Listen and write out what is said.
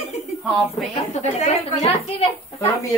Hape. Mira, sí, ve. Pero mira.